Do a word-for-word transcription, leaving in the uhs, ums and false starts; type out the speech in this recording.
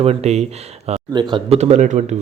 వంటి అద్భుతమైనటువంటి.